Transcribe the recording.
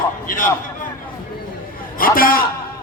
इनाम. आता.